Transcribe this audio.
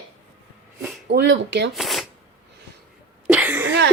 올려볼게요.